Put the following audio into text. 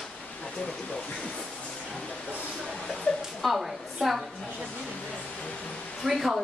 All right, so three colors.